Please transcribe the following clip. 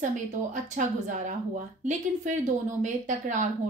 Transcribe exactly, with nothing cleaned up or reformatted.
समय तो अच्छा गुजारा हुआ, लेकिन फिर दोनों में तकरार हो।